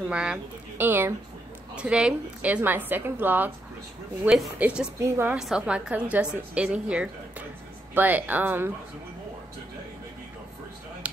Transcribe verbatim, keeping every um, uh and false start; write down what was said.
And today is my second vlog with, it's just me by myself. My cousin Justin isn't here, but um.